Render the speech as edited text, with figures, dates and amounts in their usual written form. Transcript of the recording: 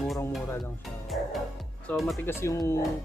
Murang-mura lang siya. So matigas yung